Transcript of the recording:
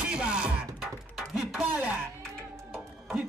Спасибо! Деталя!